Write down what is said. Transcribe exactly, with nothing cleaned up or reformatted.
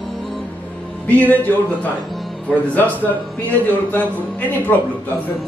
Be ready all the time for a disaster, be ready all the time for any problem to affect.